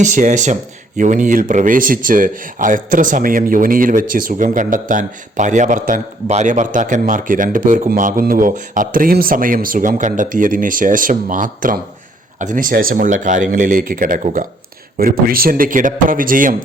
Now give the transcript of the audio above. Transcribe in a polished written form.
ശേഷം യോനിയിൽ പ്രവേശിച്ച് എത്ര സമയം യോനിയിൽ വെച്ച് സുഖം കണ്ടെത്താൻ ഭാര്യാഭർത്താക്കന്മാർക്ക് രണ്ടു പേർക്കുമാകുന്നുവോ അത്രയും സമയം സുഖം കണ്ടെത്തിയതിന് ശേഷം മാത്രം അതിനുശേഷമുള്ള കാര്യങ്ങളിലേക്ക് കിടക്കുക. ഒരു പുരുഷന്റെ കിടപ്പറ വിജയം.